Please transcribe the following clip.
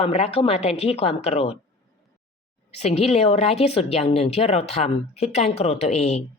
ความรักเข้ามาแทนที่ความโกรธ สิ่งที่เลวร้ายที่สุดอย่างหนึ่งที่เราทำคือการโกรธตัวเอง